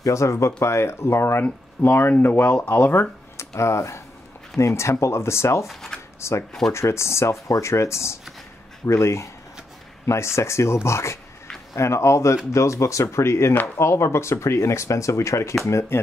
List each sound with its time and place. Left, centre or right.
0.0 s speech: left
1.8 s speech: left
2.5 s speech: left
2.9 s a sound: left
3.5 s speech: left
5.7 s speech: centre
6.2 s speech: left
15.9 s speech: left